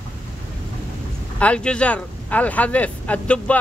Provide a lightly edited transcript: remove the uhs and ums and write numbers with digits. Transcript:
الجزر، الحذف، الدبة.